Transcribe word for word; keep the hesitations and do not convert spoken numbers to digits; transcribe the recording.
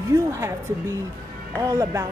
You have to be all about.